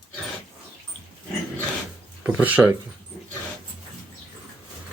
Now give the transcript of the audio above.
Попрошайка.